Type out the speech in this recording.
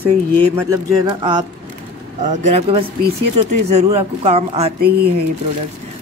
ये मतलब जो है ना, आप अगर आपके पास पीसी है तो ये ज़रूर आपको काम आते ही हैं ये प्रोडक्ट्स।